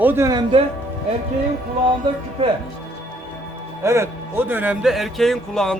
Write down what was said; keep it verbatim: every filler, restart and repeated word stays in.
O dönemde erkeğin kulağında küpe. Evet, o dönemde erkeğin kulağında.